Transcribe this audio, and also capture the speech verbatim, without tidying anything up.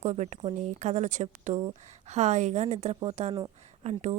పెట్టుకొని కథలు చెప్తూ హాయిగా నిద్రపోతాను అంటూ.